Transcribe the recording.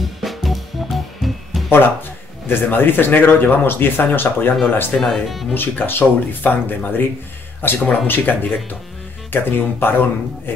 Hola, desde Madrid es Negro llevamos 10 años apoyando la escena de música soul y funk de Madrid, así como la música en directo, que ha tenido un parón.